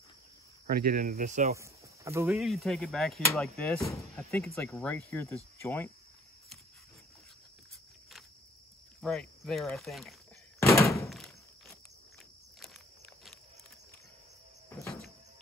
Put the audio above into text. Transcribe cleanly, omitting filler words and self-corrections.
We're gonna get into this. So I believe you take it back here like this. I think it's like right here at this joint. Right there, I think. Just